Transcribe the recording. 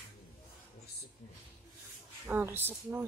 Resep. Ah, resep no.